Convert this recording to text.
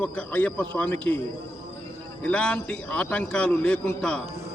ఒక్క అయ్యప్ప స్వామికి ఎలాంటి ఆటంకాలు లేకుండా.